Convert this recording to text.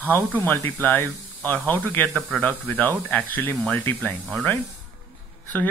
How to multiply or how to get the product without actually multiplying. Alright, so